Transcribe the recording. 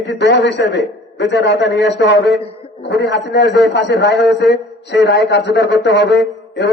একটি দল হিসেবে বিচার আওতায় নিয়ে আসতে হবে। খুনি হাসিনার যে ফাঁসির রায় হয়েছে সেই রায় কার্যকর করতে হবে। এবং